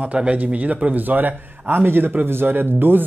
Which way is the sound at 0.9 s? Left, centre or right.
Right.